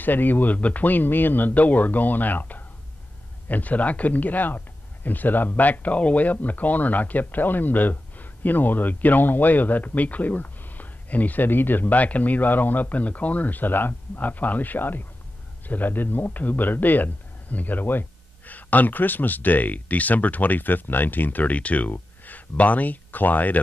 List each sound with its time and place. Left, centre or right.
0.0 s speech: left